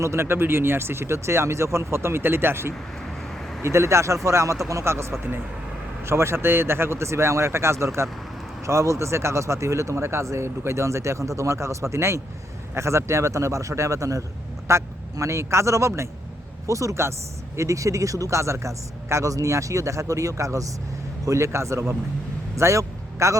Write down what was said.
নতুন একটা ভিডিও নিয়ে আসছি, সেটা হচ্ছে আমি যখন প্রথম ইতালিতে আসি, ইতালিতে আসার পরে আমার তো কোনো কাগজপাতি নেই। সবার সাথে দেখা করতেছি, ভাই আমার একটা কাজ দরকার। সবাই বলতেছে কাগজপাতি হইলে তোমার কাজে ঢুকাই দেওয়া যেত, এখন তো তোমার কাগজপাতি নেই। 1000 টাকা বেতনের, 1200 টাকা বেতনের টাক, মানে কাজের অভাব নাই, প্রচুর কাজ, এদিক সেদিকে শুধু কাজ আর কাজ। কাগজ নিয়ে আসিও, দেখা করিও, কাগজ হইলে কাজের অভাব নাই। যাই হোক, কাগজ।